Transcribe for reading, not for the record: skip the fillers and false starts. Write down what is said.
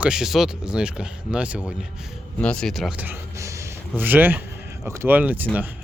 600 знижка на сьогодні на цей трактор. Вже актуальна ціна.